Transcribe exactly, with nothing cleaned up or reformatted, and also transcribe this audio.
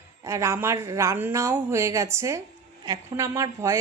আর আমার রান্নাও হয়ে গেছে। এখন আমার ভয়েস।